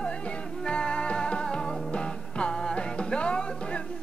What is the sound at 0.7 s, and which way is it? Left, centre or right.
Music, left.